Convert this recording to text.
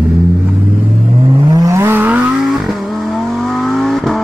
(no speech)